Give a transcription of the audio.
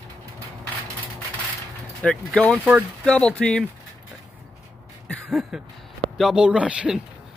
They're going for a double team. Double Russian.